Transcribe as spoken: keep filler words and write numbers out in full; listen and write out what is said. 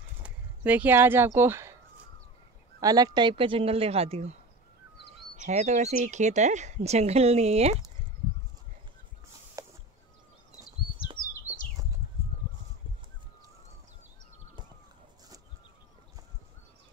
देखिए आज आपको अलग टाइप का जंगल दिखाती हूँ। है तो वैसे ये खेत है, जंगल नहीं है।